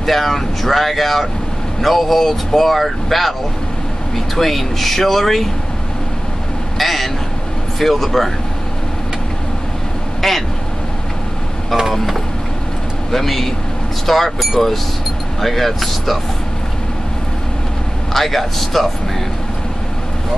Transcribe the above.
Down, drag out, no holds barred battle between Shillary and Feel the Burn. And let me start because I got stuff. I got stuff, man.